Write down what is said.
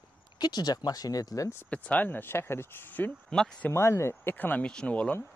Kiçijek maşyn edilen spesialno şäher içi üçin maksimalny ekonomiçny bolan.